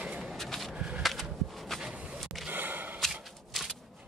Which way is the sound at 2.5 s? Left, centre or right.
Right.